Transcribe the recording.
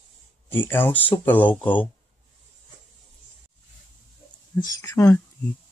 The El Super logo. Let's try the.